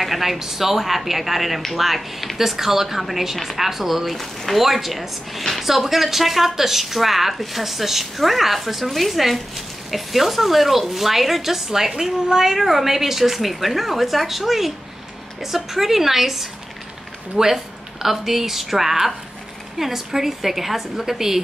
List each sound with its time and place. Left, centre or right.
0.0 s a woman's voice: centre
12.5 s a woman's voice: centre
17.4 s speech: right
18.0 s a woman's voice: centre